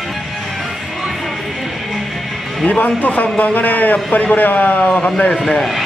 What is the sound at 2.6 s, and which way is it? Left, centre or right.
A man's voice, left.